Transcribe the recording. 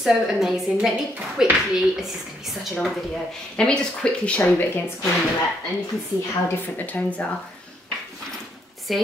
So amazing. Let me quickly, this is gonna be such a long video, let me just quickly show you it against Corner Mirette and you can see how different the tones are. See?